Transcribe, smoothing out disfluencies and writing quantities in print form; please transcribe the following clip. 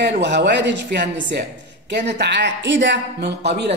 وهوادج فيها النساء. كانت عائدة من قبيلة.